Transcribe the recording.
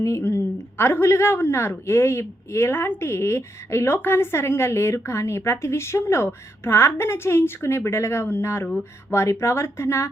అర్హులుగా ఉన్నారు. ఎలాంటి ఈ లోకానుసారంగా లేరు, కానీ ప్రతి విషయంలో ప్రార్థన చేయించుకునే బిడలుగా ఉన్నారు. వారి ప్రవర్తన.